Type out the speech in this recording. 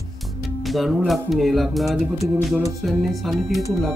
ධනු ලග්නයේ ලග්නාධිපති ගුරු 12 වැන්නේ සන්නිධිය තුල.